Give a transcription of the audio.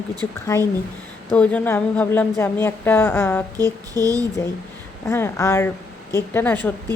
কিছু খাইনি, তো ওই জন্য আমি ভাবলাম যে আমি একটা কেক খেয়েই যাই। হ্যাঁ, আর কেকটা না সত্যি।